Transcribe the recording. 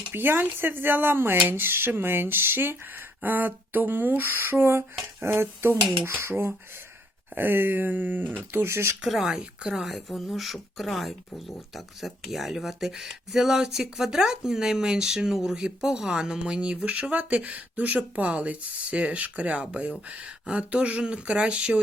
П'яльця взяла менші, тому що тут же ж край, воно щоб край було так зап'ялювати. Взяла оці квадратні найменші нурги, погано мені вишивати, дуже палець шкрябаю. Тож краще.